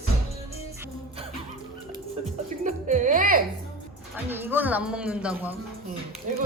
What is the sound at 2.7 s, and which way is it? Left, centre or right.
Music, right.